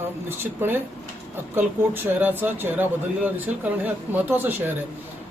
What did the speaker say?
निश्चितपणे अक्कलकोट शहराचा चेहरा बदललेला दिसेल, कारण हे महत्त्वाचं शहर आहे.